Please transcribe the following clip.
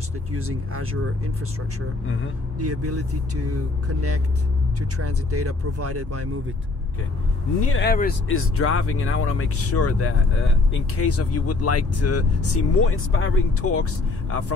That using Azure infrastructure, the ability to connect to transit data provided by Moovit. Okay. Nir Erez is driving, and I want to make sure that in case of you would like to see more inspiring talks from